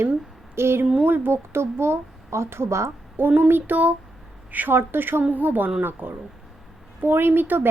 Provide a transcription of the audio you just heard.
এর মূল বক্তব্য অথবা অনুমিত শর্তসমূহ বর্ণনা করো। পরিমিত।